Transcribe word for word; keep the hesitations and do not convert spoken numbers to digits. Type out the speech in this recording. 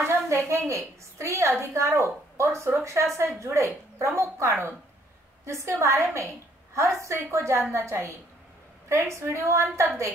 आज हम देखेंगे स्त्री अधिकारों और सुरक्षा से जुड़े प्रमुख कानून, जिसके बारे में हर स्त्री को जानना चाहिए। फ्रेंड्स, वीडियो अंत तक देखें।